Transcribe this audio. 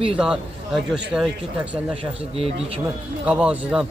Bir daha göstərir ki, təqsirləndirilən şəxsi deyildiyi kimi qabaqcadan.